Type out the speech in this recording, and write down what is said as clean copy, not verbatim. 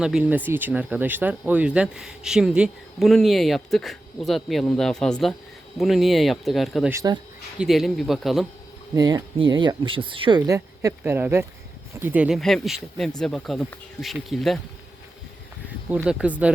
Bilmesi için arkadaşlar. O yüzden şimdi bunu niye yaptık? Uzatmayalım daha fazla. Bunu niye yaptık arkadaşlar? Gidelim bir bakalım. Niye yapmışız? Şöyle hep beraber gidelim. Hem işletmemize bakalım şu şekilde. Burada kızlar.